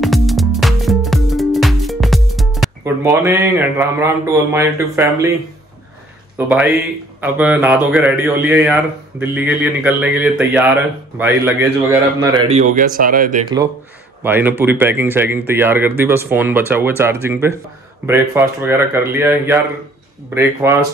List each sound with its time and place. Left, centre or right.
0.0 s music: centre
2.8 s a man's voice: centre
6.3 s a man's voice: centre
12.5 s speech: right
14.2 s a man's voice: centre